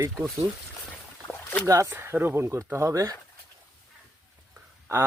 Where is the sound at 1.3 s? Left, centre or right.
Left.